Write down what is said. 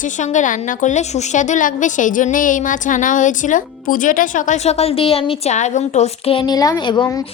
সঙ্গে রান্না করলে সুস্বাদু লাগবে, সেই জন্যই এই মাছ আনা হয়েছিল। পুজোটা সকাল সকাল দিয়ে আমি চা এবং টোস্ট খেয়ে নিলাম এবং